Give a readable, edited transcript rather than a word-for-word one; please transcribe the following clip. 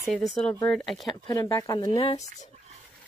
Save this little bird. I can't put him back on the nest.